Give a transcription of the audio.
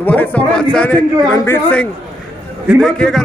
Voice of Sainik Ranbir Singh, ये देखिएगा।